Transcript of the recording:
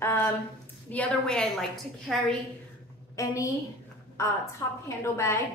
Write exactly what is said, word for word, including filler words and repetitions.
Um, the other way I like to carry any uh, top handle bag.